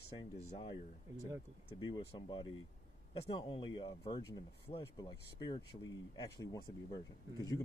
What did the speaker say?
Same desire to be with somebody that's not only a virgin in the flesh, but like spiritually actually wants to be a virgin. Because you can